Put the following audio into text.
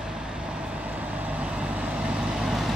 (no speech)